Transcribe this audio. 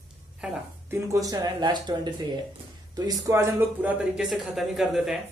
है ना। 3 क्वेश्चन है, लास्ट 23 है, तो इसको आज हम लोग पूरा तरीके से खत्म ही कर देते हैं।